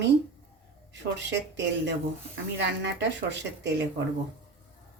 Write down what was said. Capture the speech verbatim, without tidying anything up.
আমি সর্ষের তেল দেব। আমি রান্নাটা সর্ষের তেলে করব।